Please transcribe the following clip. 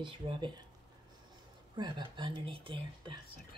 Just rub it. Rub up underneath there. That's okay.